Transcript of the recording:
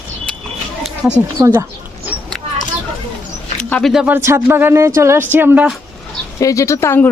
আচ্ছা যা। আবিদাপার ছাদ বাগানে চলে আসছি আমরা। এই যেটা আঙ্গুর।